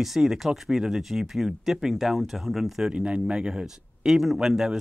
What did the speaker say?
See the clock speed of the GPU dipping down to 139 megahertz, even when there is